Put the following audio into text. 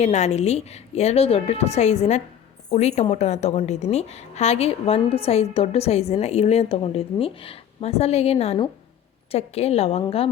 ನಾನಿಲ್ಲಿ ಎರಡು ದೊಡ್ಡ ಸೈಜಿನ ಹುಳಿ ಟೊಮೊಟೊನ ತೊಗೊಂಡಿದ್ದೀನಿ. ಹಾಗೆ ಒಂದು ಸೈಜ್ ದೊಡ್ಡ ಸೈಜಿನ ಈರುಳ್ಳಿನ ತೊಗೊಂಡಿದ್ದೀನಿ. ಮಸಾಲೆಗೆ ನಾನು ಚಕ್ಕೆ, ಲವಂಗ.